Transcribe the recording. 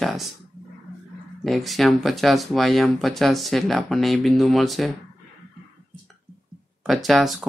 50. X યામ 50, Y યામ 50 છે, એટલે આપણને એ બિંદુ મળશે 50.